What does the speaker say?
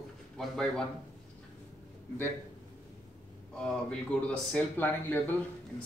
One by one. Then we'll go to the cell planning level. In